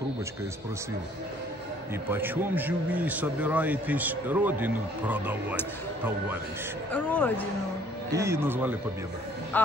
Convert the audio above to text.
Трубочкой и спросил: и почем же вы собираетесь родину продавать, товарищи? Родину. И назвали Победа.